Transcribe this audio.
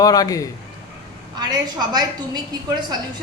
আগে। আরে সবাই, তুমি কি করে সলিউশন।